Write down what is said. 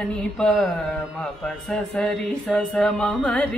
ని ప మ ప స స రి స స మ మ రి.